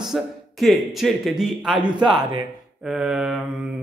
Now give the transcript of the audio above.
che cerca di aiutare.